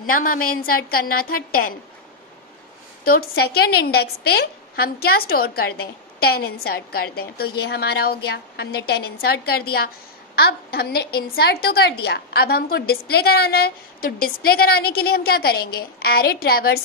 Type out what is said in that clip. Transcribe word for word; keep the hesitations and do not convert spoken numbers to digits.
नम हमें इंसर्ट करना था टेन, तो सेकेंड इंडेक्स पे हम क्या स्टोर कर दें, टेन इंसर्ट कर दें। तो ये हमारा हो गया, हमने टेन इंसर्ट कर दिया। अब हमने इंसर्ट तो कर दिया, अब हमको डिस्प्ले कराना है। तो डिस्प्ले कराने के लिए हम क्या करेंगे, एरे ट्रैवर्स।